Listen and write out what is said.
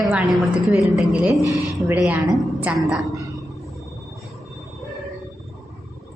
വാണിയംകുളത്തേക്ക് വരുന്നുണ്ടെങ്കിൽ ഇവിടെയാണ് ചന്ത.